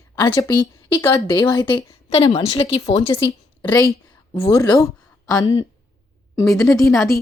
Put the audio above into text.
అని చెప్పి ఇక దేవ అయితే తన మనుషులకి ఫోన్ చేసి, రేయ్ ఊర్లో మిథునది నాది.